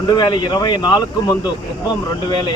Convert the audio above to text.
2024 ముందు కుప్పం 2000.